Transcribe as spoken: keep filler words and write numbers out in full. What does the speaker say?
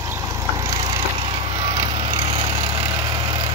(no speech)